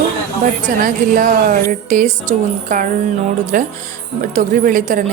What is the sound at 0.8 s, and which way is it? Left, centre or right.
A woman's voice, right.